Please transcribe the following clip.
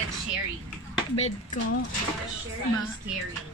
Sharing. Bed ko. Sharing is caring.